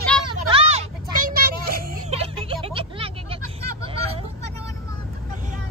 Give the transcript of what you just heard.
Ay! Tingnan! Gigil lang, gigil. Pagkababaho pa naman ng mga katabi.